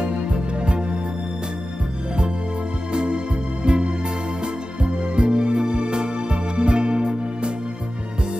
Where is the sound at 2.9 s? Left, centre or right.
Right.